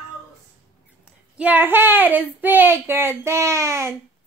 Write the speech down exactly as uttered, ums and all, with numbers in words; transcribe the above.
Your head is bigger than.